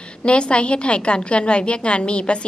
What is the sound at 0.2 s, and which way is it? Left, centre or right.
A woman's voice, left.